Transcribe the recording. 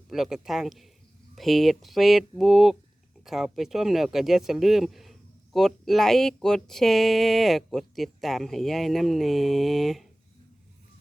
แล้วก็ทาง เพจ Facebook เข้าไปชมแล้วก็อย่าลืม กดไลค์กดแชร์กดติดตามให้ยายนำแน่